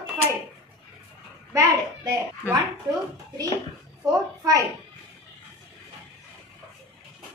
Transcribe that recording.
5. Bad. 1 2 3 4 5.